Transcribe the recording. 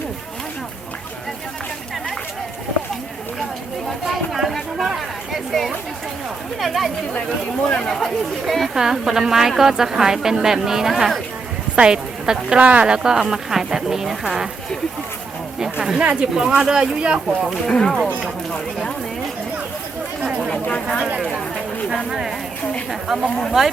นะคะ ผลไม้ก็จะขายเป็นแบบนี้นะคะ ใส่ตะกร้าแล้วก็เอามาขายแบบนี้นะคะ เนี่ยค่ะ น่าจะปองอะไรอยู่ยาก